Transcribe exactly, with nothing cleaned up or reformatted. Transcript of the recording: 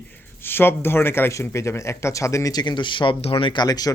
সব ধরনের কালেকশন পেয়ে যাবেন। একটা ছাদের নিচে কিন্তু সব ধরনের কালেকশন।